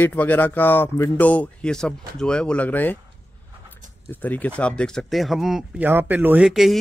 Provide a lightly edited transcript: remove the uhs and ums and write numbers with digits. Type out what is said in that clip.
Gate वगैरह का window ये सब जो है वो लग रहे हैं। इस तरीके से आप देख सकते हैं। हम यहाँ पे लोहे के ही।